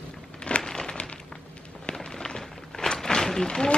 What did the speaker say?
그리고